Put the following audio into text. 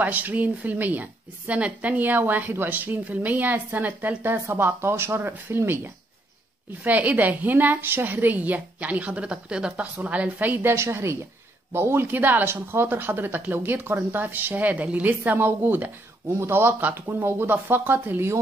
20%، السنة التانية 21%، السنة التالتة 17%. الفائدة هنا شهرية، يعني حضرتك بتقدر تحصل على الفايدة شهرية. بقول كده علشان خاطر حضرتك لو جيت قارنتها في الشهادة اللي لسه موجودة ومتوقع تكون موجودة فقط ليوم.